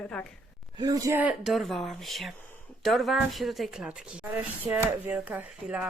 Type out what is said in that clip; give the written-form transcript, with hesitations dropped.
Tak. Ludzie, dorwałam się. Dorwałam się do tej klatki. Nareszcie wielka chwila.